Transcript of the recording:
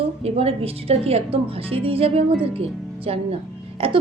এবারে বৃষ্টিটা কি একদম ভাসিয়ে দিয়ে যাবে আমাদেরকে, জানি না। এত।